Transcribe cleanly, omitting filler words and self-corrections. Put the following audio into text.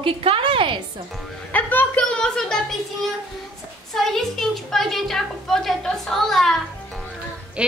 Que cara é essa? É porque o moço da piscina só disse que a gente pode entrar com protetor solar.